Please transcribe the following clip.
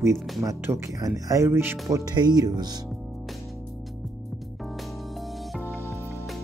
With matoke and Irish potatoes.